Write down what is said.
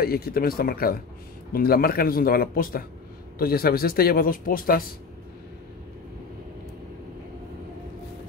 Y aquí también está marcada. Donde la marcan es donde va la posta. Entonces ya sabes, esta lleva dos postas.